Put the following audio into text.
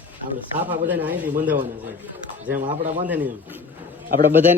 આપણે સાફા બધાને અહીંથી બંધાવવાના છે, જેમ આપણા બાંધે ને એમ. આપણે બધાને.